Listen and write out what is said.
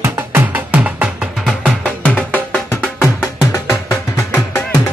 (no speech)